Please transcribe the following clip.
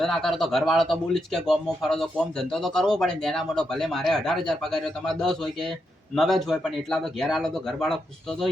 ના કરો તો ઘરવાળો તો બોલી જ કે ગોમમાં ફરો તો કોમ ધંધો તો કરવો પડે ને. એના મોટો ભલે મારે 18,000 પગાર હોય, તમારે 10 હોય કે 9 જ હોય, પણ એટલા તો ઘેર આલો તો ઘરવાળો ખુશ તો.